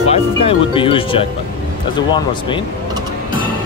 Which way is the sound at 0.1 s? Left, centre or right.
Centre.